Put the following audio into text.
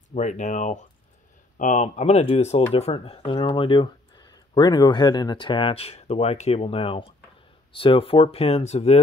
Right now, I'm going to do this a little different than I normally do. We're going to go ahead and attach the Y cable now. So 4 pins of this.